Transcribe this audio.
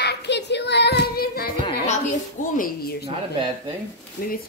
Probably a school maybe or something. Not a bad thing. Maybe it's.